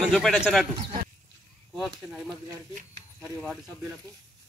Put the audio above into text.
చూపెట్టచ్చినట్టు. Cooption Ahmed గారికి మరియు ward సభ్యులకు.